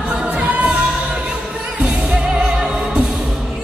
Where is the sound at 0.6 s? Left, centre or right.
Right.